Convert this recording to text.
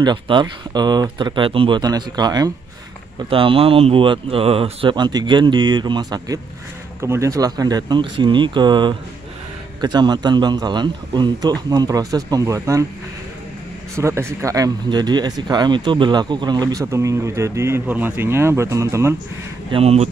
Daftar terkait pembuatan SIKM. Pertama membuat swab antigen di rumah sakit. Kemudian silahkan datang ke sini ke Kecamatan Bangkalan untuk memproses pembuatan surat SIKM. Jadi SIKM itu berlaku kurang lebih 1 minggu. Jadi informasinya buat teman-teman yang